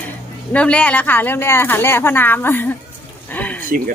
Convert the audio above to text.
เริ่มแร่แล้วค่ะ เริ่มแร่แล้วค่ะแร่เพราะน้ำ ชิมกัน